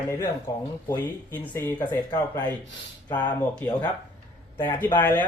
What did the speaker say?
ในเรื่องของปุ๋ยอินทรีย์เกษตรก้าวไกลตราหมวกเขียวครับ แต่อธิบายแล้ว